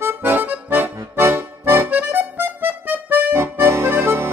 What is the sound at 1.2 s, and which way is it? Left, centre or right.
Music, right.